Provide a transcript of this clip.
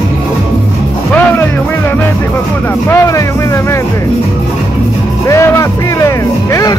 Pobre y humildemente, hijo de puta. Pobre y humildemente. De Basile. ¡Que viva el